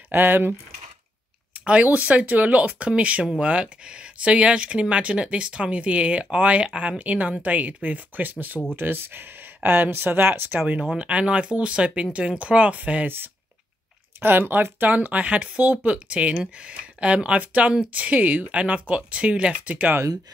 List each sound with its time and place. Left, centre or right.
0.1 s speech: right
1.6 s speech: right
10.9 s speech: right
14.2 s speech: right